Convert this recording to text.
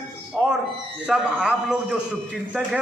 और सब आप लोग जो शुभचिंतक हैं।